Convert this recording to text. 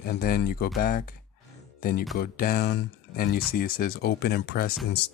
And then you go back, then you go down, and you see it says open and press.